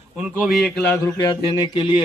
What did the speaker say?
उनको भी 1 लाख रुपया देने के लिए।